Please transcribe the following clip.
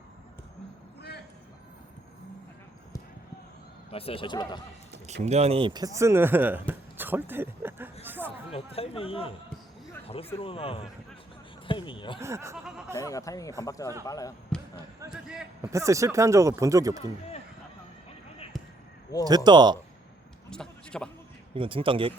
나이스, 잘 찔렀다. 김대환이 패스는 절대. 뭔가 타이밍이 바르셀로나 타이밍이야. 대현이가 타이밍이 반박자가 좀 빨라요. 패스 실패한 적을 본 적이 없긴. 와. 됐다. 시켜봐. 이건 등땅.